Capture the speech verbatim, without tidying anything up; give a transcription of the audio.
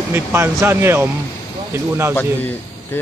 Mi pa engzat nge awm in unau zing? Pahnih.